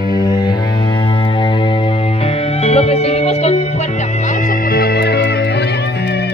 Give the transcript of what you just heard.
Los recibimos con un fuerte aplauso, por favor, a los señores.